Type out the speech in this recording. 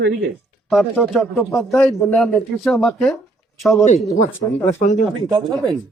পার্থ চট্টোপাধ্যায় বিনা নোটিশে আমাকে 6 বছর।